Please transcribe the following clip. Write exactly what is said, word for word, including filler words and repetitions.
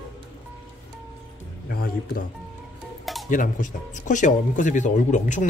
야, 예쁘다. 얘는 암컷이다. 수컷이 암컷에 비해서 얼굴이 엄청.